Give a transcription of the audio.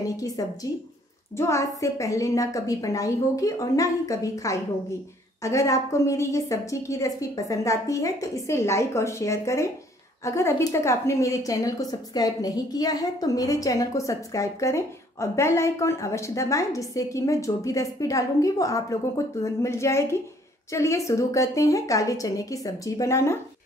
चने की सब्जी, जो आज से पहले ना कभी बनाई होगी और ना ही कभी खाई होगी। अगर आपको मेरी ये सब्जी की रेसिपी पसंद आती है तो इसे लाइक और शेयर करें। अगर अभी तक आपने मेरे चैनल को सब्सक्राइब नहीं किया है तो मेरे चैनल को सब्सक्राइब करें और बेल आइकॉन अवश्य दबाएं, जिससे कि मैं जो भी रेसिपी डालूंगी वो आप लोगों को तुरंत मिल जाएगी। चलिए शुरू करते हैं काले चने की सब्जी बनाना।